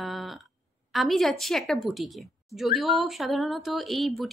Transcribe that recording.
আমি যাচ্ছি একটা বুটিকে, যদিও সাধারণত এই বুটিক।